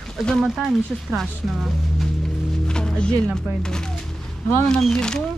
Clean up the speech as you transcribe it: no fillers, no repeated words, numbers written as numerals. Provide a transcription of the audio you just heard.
Замотаем, ничего страшного. Отдельно пойду. Главное нам еду.